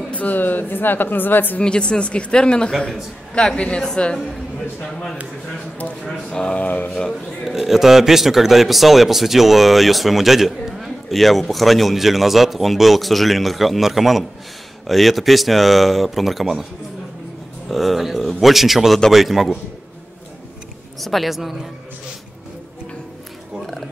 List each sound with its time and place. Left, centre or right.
0.1 s speech: left
1.6 s speech: centre
6.0 s speech: centre
6.4 s speech: left
7.4 s speech: centre
17.6 s bird: centre
18.4 s speech: centre
21.0 s speech: centre